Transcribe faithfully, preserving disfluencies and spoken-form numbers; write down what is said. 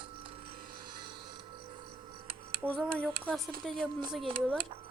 O zaman yoklarsa bir de yanınıza geliyorlar.